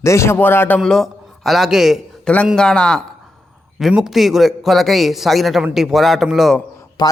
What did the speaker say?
దేశ పోరాటంలో అలాగే తెలంగాణ విముక్తి కొరకై సాగినటువంటి పోరాటంలో.